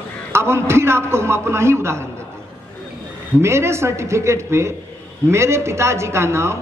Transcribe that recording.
अब हम फिर आपको हम अपना ही उदाहरण देते हैं। मेरे सर्टिफिकेट पे मेरे पिताजी का नाम।